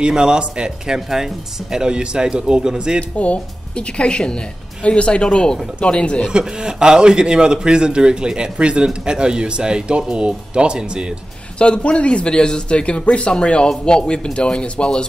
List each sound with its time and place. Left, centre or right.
0.0 s a man's voice: right
0.7 s speech: centre
3.0 s a man's voice: left
6.3 s a man's voice: right
11.5 s a man's voice: left